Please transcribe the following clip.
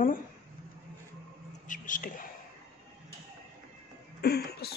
مش مشكلة. بصوا.